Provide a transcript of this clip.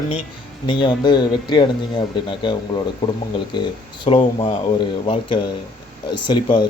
பண்ணி நீங்கள் வந்து வெற்றி அடைஞ்சீங்க அப்படின்னாக்கா உங்களோட குடும்பங்களுக்கு சுலபமாக ஒரு வாழ்க்கை செழிப்பாக.